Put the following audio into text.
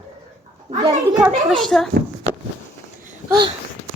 Geldik arkadaşlar. Ah.